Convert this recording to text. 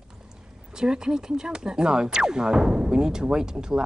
Do you reckon he can jump that? No, no. We need to wait until that.